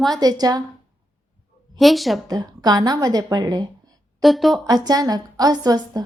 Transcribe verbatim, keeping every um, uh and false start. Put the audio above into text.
त्याच्या हे शब्द कानामध्ये पडले तर तो अचानक अस्वस्थ.